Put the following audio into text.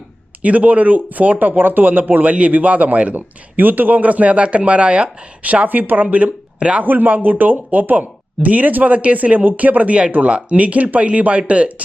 ഇതുപോലൊരു ഫോട്ടോ പുറത്തു വന്നപ്പോൾ വലിയ വിവാദമായിരുന്നു. യൂത്ത് കോൺഗ്രസ് നേതാക്കന്മാരായ ഷാഫി പറമ്പിലും രാഹുൽ മാങ്കൂട്ടവും ഒപ്പം ധീരജ് വധക്കേസിലെ മുഖ്യപ്രതിയായിട്ടുള്ള നിഖിൽ പൈലിയുമായിട്ട്